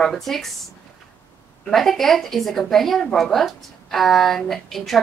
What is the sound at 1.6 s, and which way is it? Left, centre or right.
A woman's voice, centre.